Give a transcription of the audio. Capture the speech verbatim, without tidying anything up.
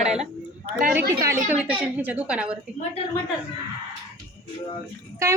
काढायला डायरेक्ट इथं आली कविताच्या ह्याच्या दुकानावरती. मटर मटर. काय?